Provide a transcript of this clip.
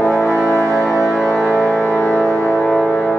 (no speech)